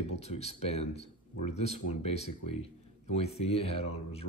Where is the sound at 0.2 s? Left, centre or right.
Centre.